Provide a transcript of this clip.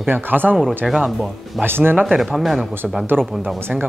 그냥 가상으로 제가 한번 맛있는 라떼를 판매하는 곳을 만들어 본다고 생각.